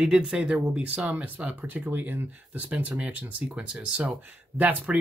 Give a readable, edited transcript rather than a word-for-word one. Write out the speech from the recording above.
He did say there will be some, particularly in the Spencer Mansion sequences. So that's pretty